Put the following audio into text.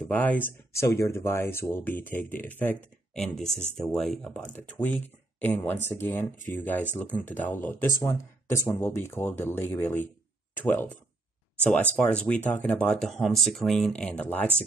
Device, so your device will be take the effect, and this is the way about the tweak. And once again, if you guys looking to download this one, this one will be called the Legibly 12. So as far as we talking about the home screen and the lock